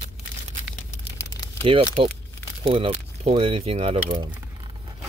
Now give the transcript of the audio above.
Gave up pulling anything out of.